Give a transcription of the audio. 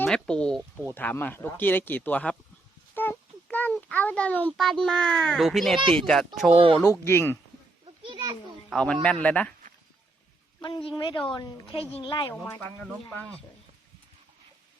ไหมปู่ถามมาลูกกี้ได้กี่ตัวครับ ต้นเอาขนมปังมา ดูพี่เนติจะโชว์ลูกยิง ลูกกี้ได้ศูนย์ เอามันแม่นเลยนะ มันยิงไม่โดน แค่ยิงไล่ออกมาจาก ขนมปัง เฉย